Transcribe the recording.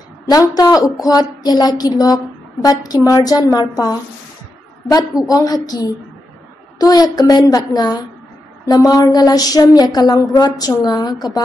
Nangta u khot ïa la ki lok bad ki marjan marpa, bad u ong ha ki, To ïa kmen bad nga, namar nga la shem ïa ka langbrot jong nga kaba.